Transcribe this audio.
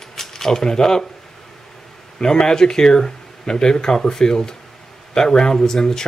Open it up. No magic here. No David Copperfield. That round was in the